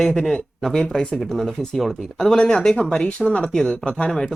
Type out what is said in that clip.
അദ്ദേഹത്തിന് Nobel prize കിട്ടുന്നുണ്ട് ഫിസിയോളജിയിൽ. അതുപോലെ തന്നെ അദ്ദേഹം പരീക്ഷണം നടത്തിയത് പ്രധാനമായിട്ടും